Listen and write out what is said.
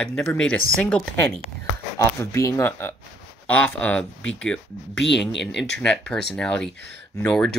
I've never made a single penny off of being an internet personality, nor do